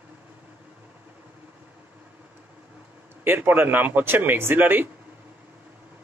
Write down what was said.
এরপরের নাম হচ্ছে ম্যাক্সিলারি।